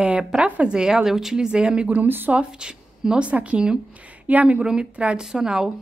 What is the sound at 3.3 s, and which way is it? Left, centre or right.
A woman's voice, right.